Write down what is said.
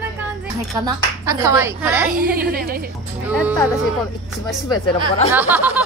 これかな。あ、可愛い。これ。やった、私この一番渋いやつ選ぼうかな。